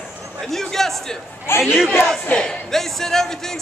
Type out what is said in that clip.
And you guessed it. And you guessed it. They said everything.